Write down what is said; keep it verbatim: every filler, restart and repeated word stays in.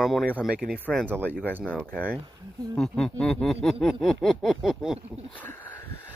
Tomorrow morning, if I make any friends, I'll let you guys know, okay?